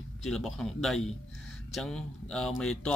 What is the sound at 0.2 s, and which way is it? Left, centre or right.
A man's voice, centre.